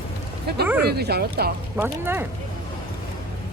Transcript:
설탕 뿌리기 잘했다. 맛있네.